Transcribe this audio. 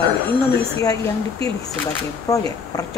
Indonesia yang dipilih sebagai proyek percontohan.